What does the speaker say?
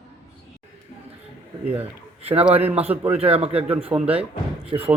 সেনাবাহিনীর মাসুদ পরিচয় আমাকে একজন ফোন দেয়। সে ফোন।